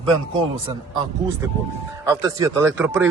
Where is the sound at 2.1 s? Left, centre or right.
Centre.